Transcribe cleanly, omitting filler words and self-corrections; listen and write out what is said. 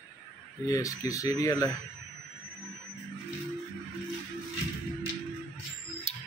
ये इसकी सीरियल है।